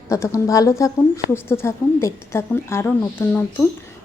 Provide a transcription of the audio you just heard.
ততক্ষণ ভালো থাকুন, সুস্থ থাকুন, দেখতে থাকুন আরও নতুন নতুন।